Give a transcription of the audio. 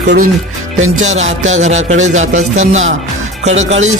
कडून त्यांच्या राहत्या घराकडे जात असताना खडकाळी.